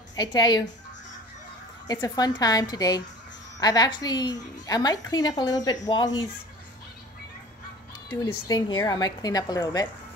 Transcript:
I tell you, it's a fun time today. I might clean up a little bit while he's doing his thing here. I might clean up a little bit.